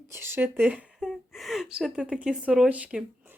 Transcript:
Шити такі сорочки.